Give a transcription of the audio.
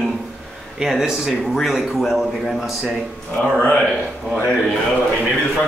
Yeah, this is a really cool elevator, I must say. All right. Well, hey, you know, I mean, maybe the front